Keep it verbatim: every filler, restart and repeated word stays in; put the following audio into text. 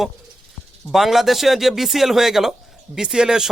বাংলাদেশে যে বিসিএল হয়ে গেল, বিসিএল এর।